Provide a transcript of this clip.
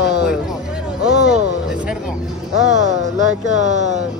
Oh. De cerdo. Ah, like.